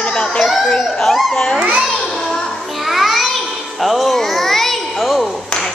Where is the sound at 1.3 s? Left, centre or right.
Centre.